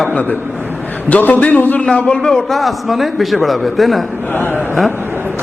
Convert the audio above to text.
আপনাদের। যতদিন হুজুর না বলবে ওটা আসমানে ভেসে বেড়াবে, তাই না? হ্যাঁ।